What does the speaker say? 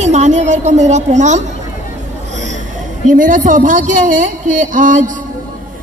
मान्यवर को मेरा प्रणाम। ये मेरा सौभाग्य है कि आज।